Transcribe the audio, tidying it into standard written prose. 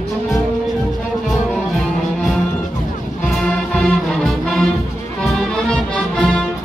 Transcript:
(no speech)